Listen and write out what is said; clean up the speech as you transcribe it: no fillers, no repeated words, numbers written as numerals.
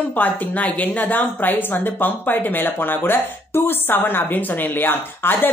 பாத்தீங்கன்னா என்னதான் பிரைஸ் வந்து பம்ப் ஆயிட்டு மேல போனா கூட 27 அப்படின்னு சொன்னேன் இல்லையா, அதை.